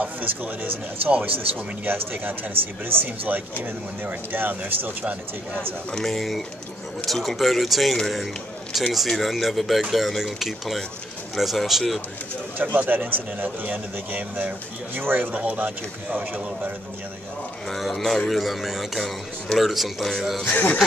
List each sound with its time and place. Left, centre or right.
0.0 s speech: right
5.9 s speech: centre
12.5 s speech: right
15.3 s speech: right
17.6 s speech: centre
20.4 s speech: left